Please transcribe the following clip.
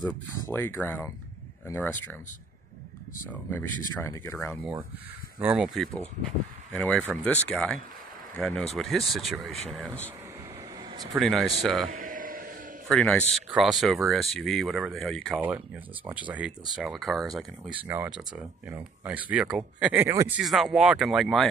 The playground and the restrooms. So maybe she's trying to get around more normal people and away from this guy. God knows what his situation is. It's a pretty nice crossover SUV, whatever the hell you call it. You know, as much as I hate those style of cars, I can at least acknowledge that's a, you know, nice vehicle. At least he's not walking like my